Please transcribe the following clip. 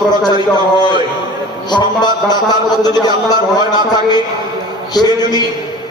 প্রচারিত হয়। সংবাদদাতার মধ্যে যদি আল্লাহর ভয় না থাকে, সে যদি